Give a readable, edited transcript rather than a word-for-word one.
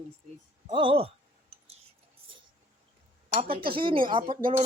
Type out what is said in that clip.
Space. Oo. Apat kasi yun eh. Apat, dalawa.